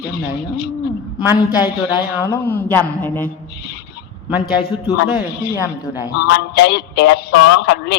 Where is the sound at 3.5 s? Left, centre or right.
Left.